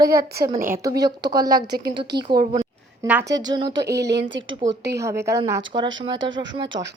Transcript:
যাচ্ছে, মানে এত বিরক্তকর লাগছে, কিন্তু কি করব, নাচের জন্য তো এই লেন্স একটু পরতেই হবে, কারণ নাচ করার সময় তো আর সবসময় চশমা।